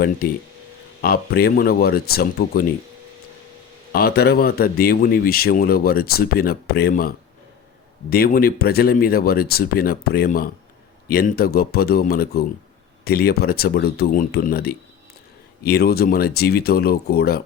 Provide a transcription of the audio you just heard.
అంటే ఆ ప్రేమను వారు చంపుకొని ఆ తర్వాత దేవుని విషయంలో వారు చూపిన ప్రేమ, దేవుని ప్రజల మీద వారు చూపిన ప్రేమ ఎంత గొప్పదో మనకు తెలియపరచబడుతూ ఉంటున్నది. ఈరోజు మన జీవితంలో కూడా.